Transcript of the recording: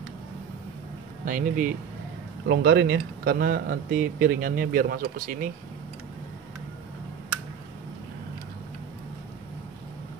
Nah, ini dilonggarin ya, karena nanti piringannya biar masuk ke sini.